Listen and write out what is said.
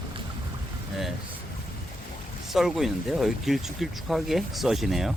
예, 썰고 있는데요. 길쭉길쭉하게 써지네요.